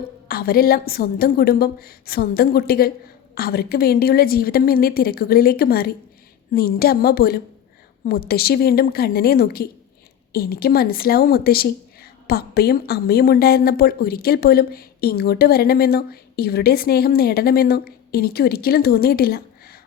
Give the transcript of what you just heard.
അവരെല്ലാം സ്വന്തം കുടുംബം, സ്വന്തം കുട്ടികൾ, അവർക്ക് വേണ്ടിയുള്ള ജീവിതം എന്നീ തിരക്കുകളിലേക്ക് മാറി. നിന്റെ അമ്മ പോലും. മുത്തശ്ശി വീണ്ടും കണ്ണനെ നോക്കി. എനിക്ക് മനസ്സിലാവും മുത്തശ്ശി. പപ്പയും അമ്മയും ഉണ്ടായിരുന്നപ്പോൾ ഒരിക്കൽ പോലും ഇങ്ങോട്ട് വരണമെന്നോ ഇവരുടെ സ്നേഹം നേടണമെന്നോ എനിക്കൊരിക്കലും തോന്നിയിട്ടില്ല.